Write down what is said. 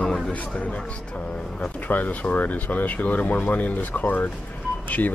With this thing next time. I've tried this already, so unless she loaded more money in this card, she even.